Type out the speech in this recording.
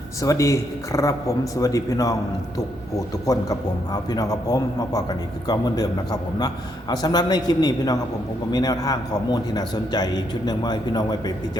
สวัสดีครับผมสวัสดีพี่น้องทุกผู้ทุกคนครับผมเอาพี่น้องครับผมมาพอกันอีกคือเก่าเหมือนเดิมนะครับผมเนาะเอาสำหรับในคลิปนี้พี่น้องครับผมผมก็มีแนวทางข้อมูลที่น่าสนใจอีกชุดหนึ่งมาให้พี่น้องไว้ไปพิจ